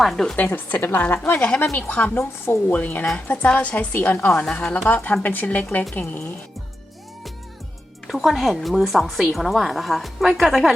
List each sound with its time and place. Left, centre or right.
0.0 s a woman's voice: centre
0.4 s a woman's voice: left
1.2 s a woman's voice: centre
4.4 s a woman's voice: centre
8.0 s a woman's voice: centre